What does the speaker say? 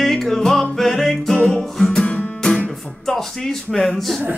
Wat ben ik toch een fantastisch mens.